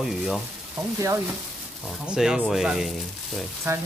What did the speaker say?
鱼哦，红条鱼。哦，这一尾对。餐。